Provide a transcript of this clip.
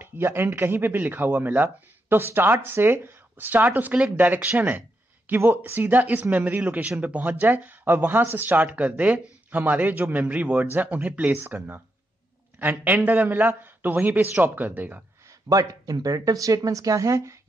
या एंड कहीं पे भी लिखा हुआ मिला तो स्टार्ट से स्टार्ट उसके लिए एक डायरेक्शन है कि वो सीधा इस मेमोरी लोकेशन पे पहुंच जाए और वहां से स्टार्ट कर दे हमारे जो मेमोरी वर्ड्स हैं उन्हें प्लेस करना। एंड एंड अगर मिला तो वहीं पे स्टॉप कर देगा। But imperative statements क्या हैं?